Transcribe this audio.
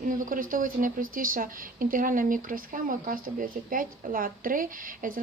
Використовується найпростіша інтегральна мікросхема К155 LAT3.